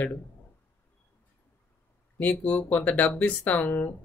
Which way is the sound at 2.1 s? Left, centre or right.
Left.